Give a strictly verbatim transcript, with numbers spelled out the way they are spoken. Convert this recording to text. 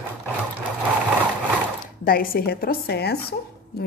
Dá esse retrocesso no